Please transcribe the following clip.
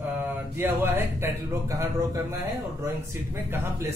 दिया हुआ है टाइटल ब्लॉक कहाँ ड्रॉ करना है और ड्राइंग शीट में कहाँ प्लेस।